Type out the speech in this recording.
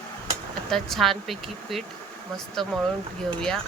आता छानपैकी पीठ मस्त मळून घेऊया.